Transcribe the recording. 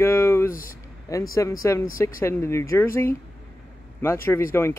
Goes N776 heading to New Jersey. I'm not sure if he's going.